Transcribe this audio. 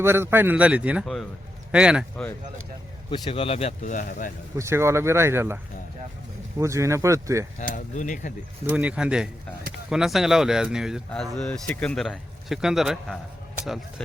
बरंच फायनल झाली ती ना? होय. हे का ना? होय, पुसेगावला बी आता राहिला. पुसेगावला बी राहिलेला. उजवीनं पळतोय. हा, दोन्ही खांदे. दोन्ही खांदे आहे. कोणा संग लावलंय आज नियोजन? आज सिकंदर आहे. सिकंदर आहे. हा. चालतंय.